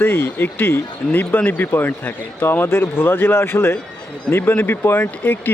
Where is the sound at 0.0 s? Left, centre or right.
Left.